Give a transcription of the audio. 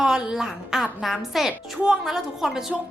หลังอาบน้ำเสร็จ ช่วงนั้นแหละทุกคนเป็นช่วง